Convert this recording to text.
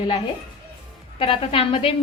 आहे. तर आता त्यामध्ये